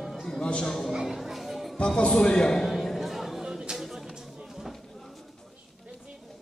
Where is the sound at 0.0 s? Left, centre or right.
Centre.